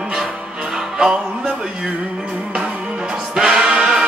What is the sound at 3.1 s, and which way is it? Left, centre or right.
Music, centre.